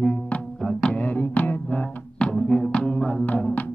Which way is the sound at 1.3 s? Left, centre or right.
Left.